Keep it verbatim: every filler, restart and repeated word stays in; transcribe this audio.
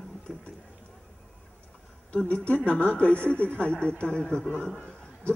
कहते हैं। तो नित्य नमा कैसे दिखाई देता है भगवान? जब।